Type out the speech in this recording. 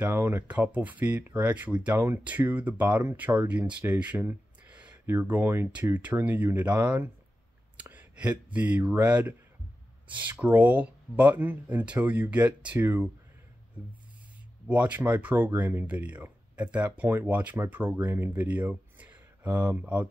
Down a couple feet, or actually down to the bottom charging station. You're going to turn the unit on, hit the red scroll button until you get to watch my programming video. At that point, watch my programming video. I'll